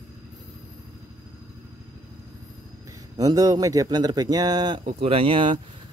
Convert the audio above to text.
Untuk media planter bagnya ukurannya